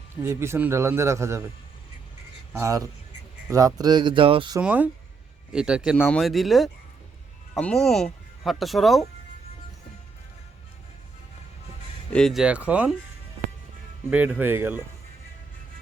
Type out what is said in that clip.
যে পিছনে ঢালান দিয়ে রাখা যাবে। আর রাত্রে যাওয়ার সময় এটাকে নামাই দিলে, আম্মু হাতটা সরাও, এই যে এখন বেড হয়ে গেল।